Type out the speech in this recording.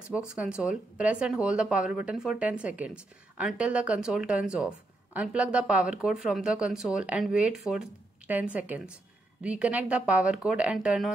Xbox console, press and hold the power button for 10 seconds until the console turns off. Unplug the power cord from the console and wait for 10 seconds. Reconnect the power cord and turn on.